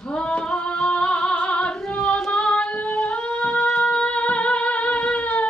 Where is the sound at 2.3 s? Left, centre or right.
Left.